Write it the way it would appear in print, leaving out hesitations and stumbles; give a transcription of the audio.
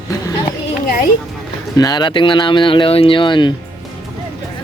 Ang ingay. Narating na namin ang La Union.